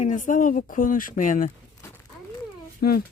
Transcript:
Aynısı ama bu konuşmayanı. Anne. Hı.